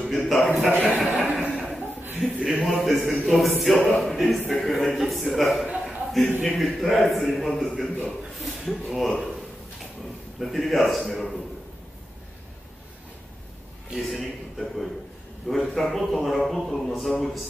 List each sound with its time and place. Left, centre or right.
0.0 s a man's voice: centre
0.9 s chuckle: right
1.4 s chuckle: centre
2.3 s a man's voice: centre
2.6 s a man's voice: centre
10.4 s a man's voice: centre
13.9 s a man's voice: centre